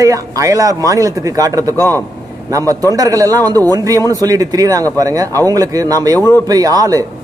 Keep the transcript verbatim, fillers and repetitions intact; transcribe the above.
அயலார் மாநிலத்துக்கு காட்டுறதுக்கும் நம்ம தொண்டர்கள் எல்லாம் வந்து ஒன்றியம்னு சொல்லிட்டு திரியிறாங்க பாருங்க. அவங்களுக்கு நாம எவ்வளவு பெரிய ஆளு.